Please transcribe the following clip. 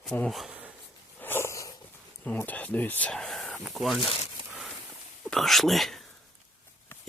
О. От, дивіться, буквально пройшли.